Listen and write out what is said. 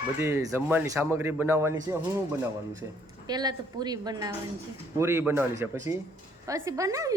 બધી જમવાની સામગ્રી બનાવવાની છે. શું શું બનાવવાનું છે? પેલા તો પૂરી બનાવવાની છે. પૂરી બનાવવાની છે, પછી? પછી બનાવી.